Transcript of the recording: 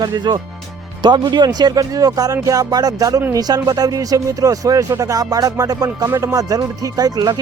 કરી દેજો. તો આ વિડીયોને શેર કરી દેજો, કારણ કે આ બાળક જાદુનું નિશાન બતાવી રહ્યું છે મિત્રો. 100% આ બાળક માટે પણ કમેન્ટમાં જરૂરથી કંઈક લખી.